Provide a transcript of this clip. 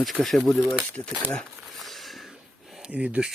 Ще буде, бачите, така від дощу.